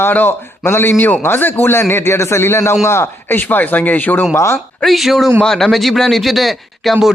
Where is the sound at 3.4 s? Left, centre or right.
Left.